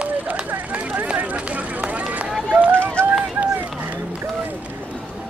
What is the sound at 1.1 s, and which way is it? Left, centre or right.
Vehicle, right.